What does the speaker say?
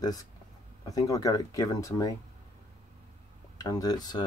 This, I think I got it given to me, and it's